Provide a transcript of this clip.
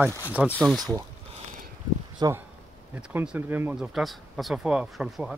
Und sonst nirgendwo. So, jetzt konzentrieren wir uns auf das, was wir schon vorhatten.